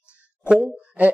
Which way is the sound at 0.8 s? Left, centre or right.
Right.